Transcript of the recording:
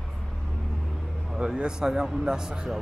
حالا یه سری هم اون دست.